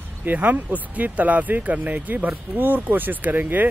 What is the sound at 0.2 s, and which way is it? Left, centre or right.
Speech, right.